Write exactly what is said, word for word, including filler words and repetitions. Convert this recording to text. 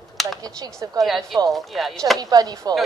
Like your cheeks have got to be Yeah, you- full. yeah, your Chubby bunny full. No,